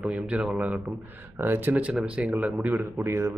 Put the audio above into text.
எம்ஜிஆர் அவர்களாகட்டும், சின்ன சின்ன விஷயங்களில் முடிவெடுக்கக்கூடிய.